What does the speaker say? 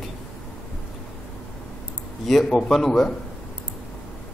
ये ओपन हुआ।